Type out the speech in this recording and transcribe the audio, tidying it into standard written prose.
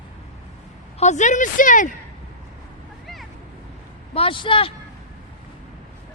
Hazır mısın? Başla.